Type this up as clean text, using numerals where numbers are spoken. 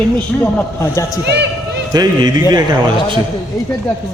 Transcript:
এমনি শুধু আমরা যাচ্ছি তাই। এই দিক দিয়ে একটা আওয়াজ হচ্ছে।